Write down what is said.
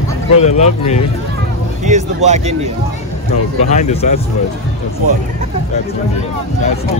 Bro, they love me. He is the black Indian. No, behind us, that's what. That's what? That's Indian. That's